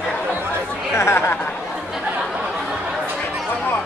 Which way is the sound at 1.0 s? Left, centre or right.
Left.